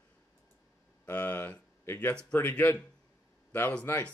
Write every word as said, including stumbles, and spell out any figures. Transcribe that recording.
Uh, it gets pretty good. That was nice.